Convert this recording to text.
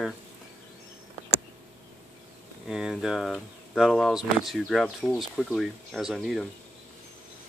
And that allows me to grab tools quickly as I need them.